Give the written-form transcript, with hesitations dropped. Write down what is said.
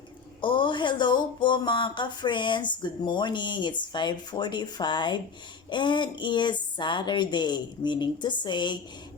Oh, hello po mga ka-friends. Good morning. It's 5:45 and it's Saturday, meaning to say,